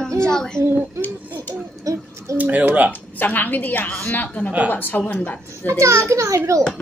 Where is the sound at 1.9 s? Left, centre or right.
Right.